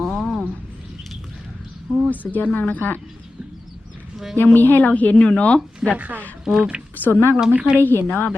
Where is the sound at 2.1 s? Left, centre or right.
Left.